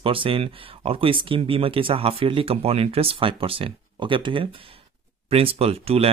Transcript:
अर्को स्किम बीमा के छ? Half yearly compound interest 5%। Okay, up to here. Principal 2 lakh.